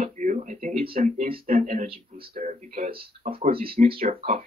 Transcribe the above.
Of view, I think it's an instant energy booster because, of course, it's mixture of coffee.